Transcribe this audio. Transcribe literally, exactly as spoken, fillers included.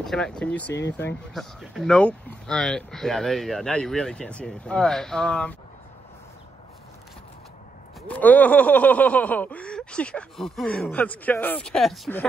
Can I? Can you see anything? Nope. All right. Yeah, there you go. Now you really can't see anything. All right. Um. Oh, let's go. Sketch, man.